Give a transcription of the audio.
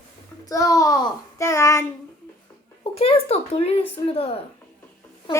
자, 짜란. 포켓스톱 돌리겠습니다.